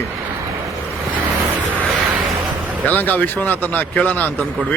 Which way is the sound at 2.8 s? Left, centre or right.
Left.